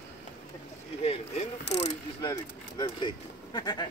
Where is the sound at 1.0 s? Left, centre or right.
Left.